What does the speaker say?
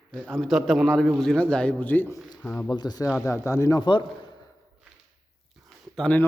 আমি তো আর তেমন আরবি বুঝি না, যাই বুঝি। বলতেছে আদা তানি নফর। তানি।